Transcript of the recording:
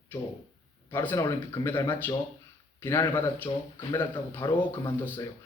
바르셀로나 올림픽 금메달 맞죠? 비난을 받았죠. 금메달 따고 바로 그만뒀어요.